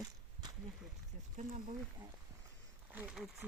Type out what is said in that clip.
Не хочеться. Спина болить, а оці.